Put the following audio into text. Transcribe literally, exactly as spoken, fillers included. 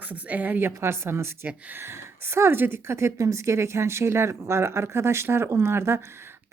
Eğer yaparsanız ki. Sadece dikkat etmemiz gereken şeyler var arkadaşlar. Onlar da